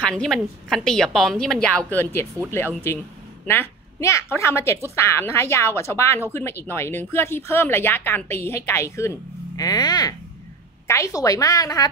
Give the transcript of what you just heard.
คันที่มันคันตีอะปลอมที่มันยาวเกิน7ฟุตเลยเอาจริงๆนะเนี่ยเขาทำมา7ฟุต3นะคะยาวกว่าชาวบ้านเขาขึ้นมาอีกหน่อยนึงเพื่อที่เพิ่มระยะการตีให้ไกลขึ้น ไกด์สวยมากนะคะ